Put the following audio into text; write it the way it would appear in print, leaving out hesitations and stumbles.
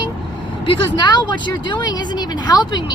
Because now what you're doing isn't even helping me.